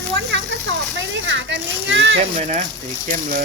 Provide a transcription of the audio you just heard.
ล้วนทั้งกระสอบไม่ได้หากันง่าย สีเข้มเลยนะ สีเข้มเลย